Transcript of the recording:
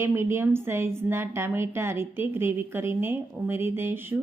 Medium સાઇઝના ટામેટાં આ રીતે ગ્રેવી કરીને ઉમેરી દઈશું.